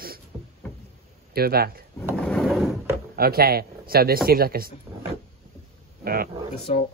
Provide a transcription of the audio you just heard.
Do it back. Okay, so this seems like a... So.